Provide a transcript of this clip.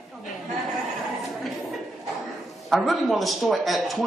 I really want to start at